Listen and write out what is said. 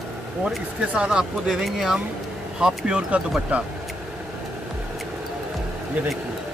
और इसके साथ आपको दे देंगे हम हाफ प्योर का दुपट्टा। ये देखिए।